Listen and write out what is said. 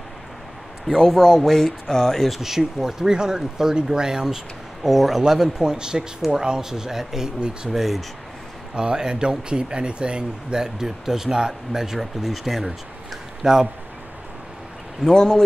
Your overall weight is to shoot for 330 grams or 11.64 ounces at 8 weeks of age. And don't keep anything that does not measure up to these standards. Now, normally